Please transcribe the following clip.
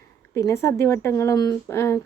പിന്നെ സദ്യവട്ടങ്ങളും.